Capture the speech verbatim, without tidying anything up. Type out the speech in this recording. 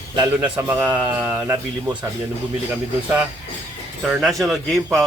Lalo na sa mga nabili mo, sabi niya nung bumili kami doon sa International Game Fowl.